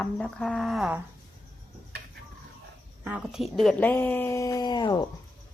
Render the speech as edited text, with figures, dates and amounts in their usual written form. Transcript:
ำแล้วค่ะ เอากะทิเดือดแล้ว